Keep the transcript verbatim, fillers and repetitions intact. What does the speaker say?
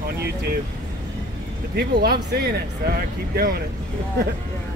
On YouTube. The people love seeing it, so I keep doing it. Yeah, yeah.